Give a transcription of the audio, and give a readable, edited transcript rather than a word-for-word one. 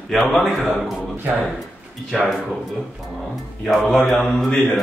Yavrular ne kadarlık oldu? 2 aylık. 2 aylık oldu. Tamam. Yavrular yanında değil herhalde.